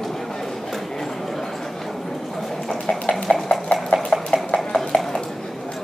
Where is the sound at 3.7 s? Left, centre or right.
Left.